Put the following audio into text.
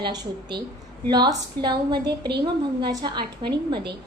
शोधते. लॉस्ट लवमध्ये, प्रेमभंगाच्या आठवणींमध्ये.